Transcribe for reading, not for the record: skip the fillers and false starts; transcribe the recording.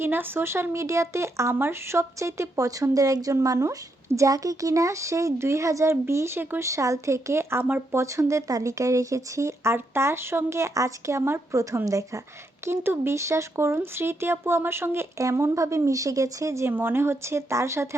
কিনা সোশ্যাল মিডিয়াতে আমার সবচাইতে পছন্দের একজন মানুষ, যাকে কিনা সেই 2020-21 সাল থেকে আমার পছন্দের তালিকায় রেখেছি, আর তার সঙ্গে আজকে আমার প্রথম দেখা। কিন্তু বিশ্বাস করুন, স্মৃতি আপু আমার সঙ্গে এমনভাবে মিশে গেছে যে মনে হচ্ছে তার সাথে।